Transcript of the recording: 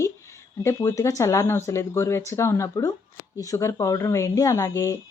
అంటే పూర్తిగా చల్లారనవసరం లేదు, గోరువెచ్చగా ఉన్నప్పుడు ఈ షుగర్ పౌడర్ వేయండి. అలాగే.